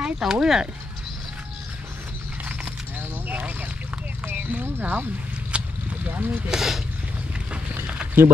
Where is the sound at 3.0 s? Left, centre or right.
Right.